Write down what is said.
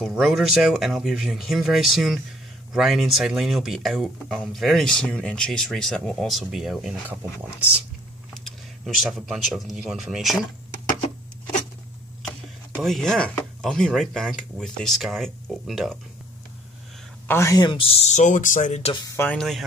Rotor's out, and I'll be reviewing him very soon. Ryan Inside Lane will be out very soon, and Chase Racet will also be out in a couple months. We just have a bunch of legal information. But yeah, I'll be right back with this guy opened up. I am so excited to finally have